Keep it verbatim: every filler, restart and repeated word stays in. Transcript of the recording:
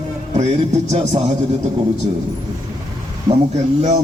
പ്രേരിപ്പിച്ച സാഹചര്യത്തെക്കുറിച്ച് നമുക്കെല്ലാം.